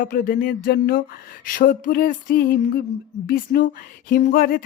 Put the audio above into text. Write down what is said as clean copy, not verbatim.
প্রদানের জন্য সোদপুরের শ্রী বিষ্ণু হিমঘরে।